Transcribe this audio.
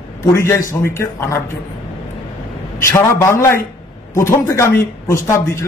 পরিযায়ী শ্রমিককে আনার জন্য। সারা বাংলায় প্রথম থেকে আমি প্রস্তাব দিয়েছিলাম।